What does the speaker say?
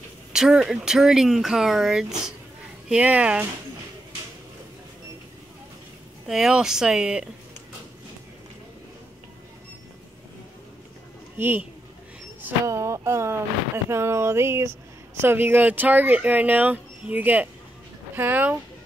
Turting cards. Yeah. They all say it. Yee. So, I found all of these. So if you go to Target right now, you get POW.